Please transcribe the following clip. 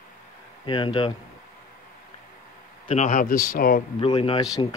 And then I'll have this all really nice and